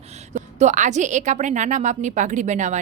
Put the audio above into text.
તો આજે એક આપણે નાના માપની પાઘડી બનાવવાની.